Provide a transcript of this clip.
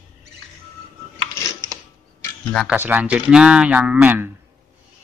Langkah selanjutnya yang main.